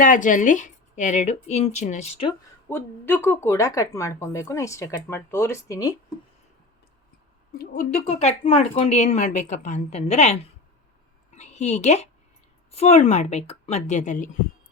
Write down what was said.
ಅಂದಾಜಲ್ಲಿ 2 ಇಂಚಿನಷ್ಟು ಉದ್ದಕ್ಕೂ ಕೂಡ ಕಟ್ ಮಾಡ್ಕೊಬೇಕು. ನಾನು ಇಷ್ಟೇ ಕಟ್ ಮಾಡಿ ತೋರಿಸ್ತೀನಿ. ಉದ್ದಕ್ಕೂ ಕಟ್ ಮಾಡ್ಕೊಂಡು ಏನು ಮಾಡಬೇಕಪ್ಪ ಅಂತಂದರೆ, ಹೀಗೆ ಫೋಲ್ಡ್ ಮಾಡಬೇಕು ಮಧ್ಯದಲ್ಲಿ.